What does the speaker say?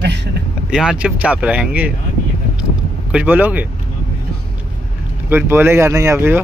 यहाँ चुपचाप रहेंगे। कुछ बोलोगे? कुछ बोलेगा नहीं अभी वो।